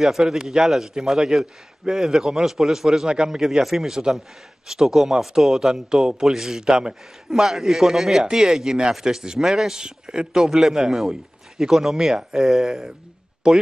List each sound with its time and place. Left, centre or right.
0.0 s a man's voice: centre